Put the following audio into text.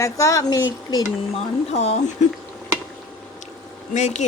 แล้วก็มีกลิ่นหมอนทอง มีกลิ่น